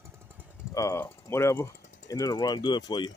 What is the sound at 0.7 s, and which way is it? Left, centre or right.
Speech, centre.